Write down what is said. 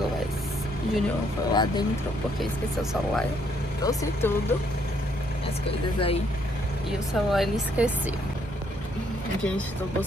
Júnior foi lá dentro porque esqueceu o celular. Trouxe tudo, as coisas aí. E o celular ele esqueceu. Gente, tô